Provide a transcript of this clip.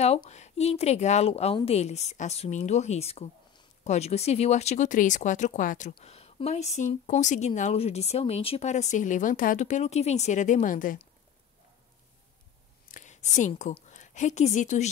E entregá-lo a um deles, assumindo o risco. Código Civil, artigo 344. Mas sim consigná-lo judicialmente para ser levantado pelo que vencer a demanda. 5. Requisitos.